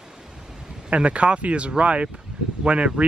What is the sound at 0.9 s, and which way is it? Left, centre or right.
Speech, right.